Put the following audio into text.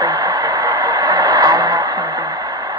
Animal Kingdom.